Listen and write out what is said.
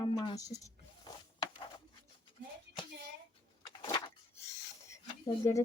Maaşı. Geri.